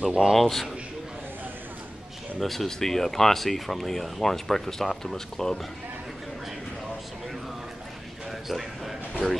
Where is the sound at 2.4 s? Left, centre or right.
Centre.